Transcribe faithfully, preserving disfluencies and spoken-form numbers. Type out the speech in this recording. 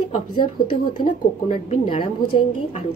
Observe होते होते ना कोकोनट भी नरम हो जाएंगे और।